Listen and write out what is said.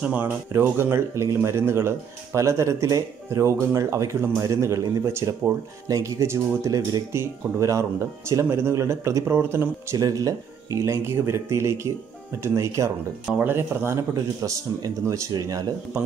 പ്രശ്നമാണ് രോഗങ്ങൾ അല്ലെങ്കിൽ മരുന്നുകൾ. പലതരത്തിലെ രോഗങ്ങൾ, അവയ്ക്കുള്ള മരുന്നുകൾ എന്നിവ ചിലപ്പോൾ ലൈംഗിക ജീവിതത്തിലെ വിരക്തി കൊണ്ടുവരാറുണ്ട്. ചില മരുന്നുകളുടെ പ്രതിപ്രവർത്തനം ചിലരിൽ ഈ ലൈംഗിക വിരക്തിയിലേക്ക് മറ്റും നയിക്കാറുണ്ട്. വളരെ പ്രധാനപ്പെട്ട ഒരു പ്രശ്നം എന്തെന്ന് വെച്ച് കഴിഞ്ഞാൽ